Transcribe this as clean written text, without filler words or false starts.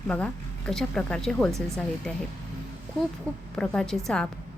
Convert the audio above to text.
बघा कशा प्रकारचे होलसेल साहित्य आहे. खूप खूप प्रकारचे चाप.